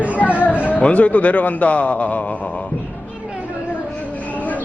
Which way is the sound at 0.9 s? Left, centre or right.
Left.